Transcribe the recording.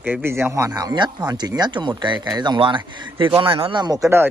Cái video hoàn hảo nhất, hoàn chỉnh nhất cho một cái dòng loa này. Thì con này nó là một cái đời.